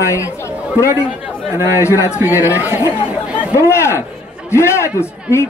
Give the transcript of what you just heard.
Hein? Por ordem... Não, é jurados primeiro, né? Vamos lá! Jurados, em